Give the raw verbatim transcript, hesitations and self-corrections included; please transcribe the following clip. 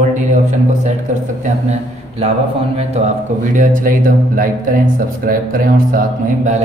Call delay option को set कर सकते हैं अपने लावा फ़ोन में। तो आपको वीडियो अच्छी लगी तो लाइक करें, सब्सक्राइब करें और साथ में बेल।